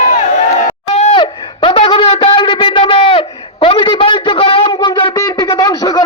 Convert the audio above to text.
তথাকথিত ডালডিপির নামে কমিটি বাণিজ্য করে রামগঞ্জের বিএনপিকে ধ্বংস।